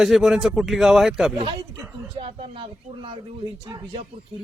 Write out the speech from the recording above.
पर्यंत कुठली गावं आहेत का आपली? आहेत की तुमच्या आता नागपूर, नागदेऊळ ह्यांची, बिजापूर.